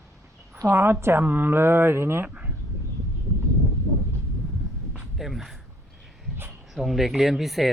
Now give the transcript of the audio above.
ฟ้าแจ่มเลยทีนี้ เต็ม ส่งเด็กเรียนพิเศษ